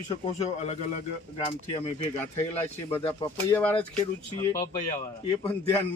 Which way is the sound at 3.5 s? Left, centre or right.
Centre.